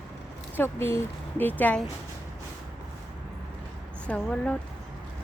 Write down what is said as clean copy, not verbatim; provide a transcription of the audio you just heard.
โชคดี ดีใจ เสาวรส